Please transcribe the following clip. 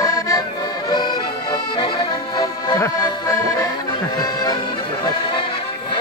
(no speech)